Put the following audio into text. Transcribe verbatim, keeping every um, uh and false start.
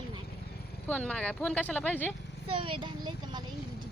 Phone मागा. Phone कशाला पाहिजे? संविधान लिहायचं मला इंग्रजी.